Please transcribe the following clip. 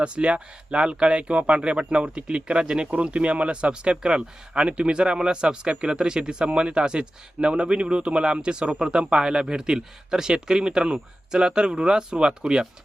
असल्या लाल, काळ्या किंवा पांढऱ्या बटनावरती क्लिक करा, जेणेकरून तुम्ही आम्हाला सबस्क्राईब कराल आणि तुम्ही जर आम्हाला सबस्क्राईब केलं तर शेती संबंधित असेच नवनवीन व्हिडिओ तुम्हाला आमचे सर्वप्रथम पाहायला भेटतील. तर शेतकरी मित्रांनो, चला तर व्हिडिओला सुरुवात करूया.